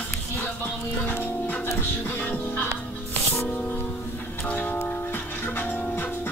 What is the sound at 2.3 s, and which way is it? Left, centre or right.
Music, left.